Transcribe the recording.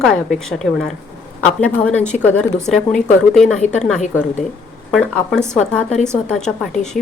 काय अपेक्षा ठेवणार? आपल्या भावनांची कदर दुसऱ्या कुणी करू दे नाही तर नाही करू दे, पण आपण स्वतः तरी स्वतःच्या पाठीशी.